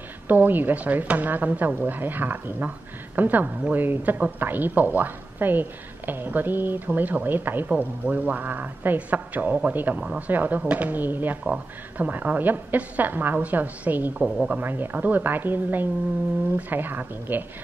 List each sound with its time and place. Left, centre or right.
0.3 s a woman's voice: right